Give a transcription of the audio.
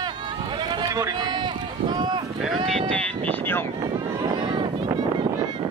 沖森君、 NTT 西日本。